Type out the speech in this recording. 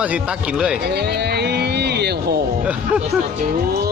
สิตักกินเลย เอ้ยโอ้โหสดๆอยู่